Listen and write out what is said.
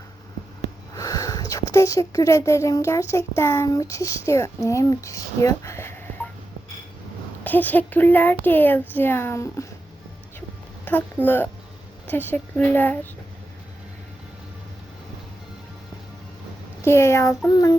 Çok teşekkür ederim. Gerçekten müthiş diyor. Ne müthiş diyor? Teşekkürler diye yazacağım. Çok tatlı. Teşekkürler diye yazdım. Ben.